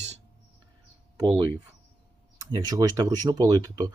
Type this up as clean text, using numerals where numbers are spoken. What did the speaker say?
Полив. Якщо хочете вручну полити, то